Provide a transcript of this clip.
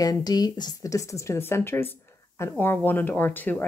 And D is just the distance between the centres, and R1 and R2 are